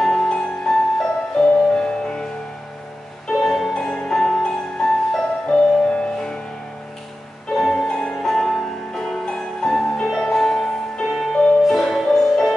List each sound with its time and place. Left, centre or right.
0.0 s music: centre
3.3 s music: centre
3.7 s music: centre
7.5 s music: centre